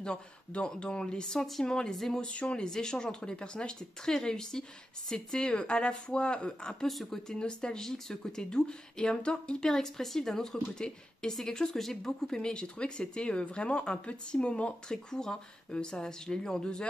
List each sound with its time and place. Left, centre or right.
0.0 s speech: centre
2.3 s a woman's voice: left
6.9 s speech: centre
7.2 s speech: centre